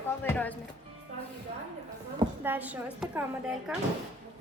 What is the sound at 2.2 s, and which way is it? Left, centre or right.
A woman's voice, centre.